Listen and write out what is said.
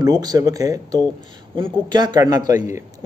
लोक सेवक है तो उनको क्या करना चाहिए।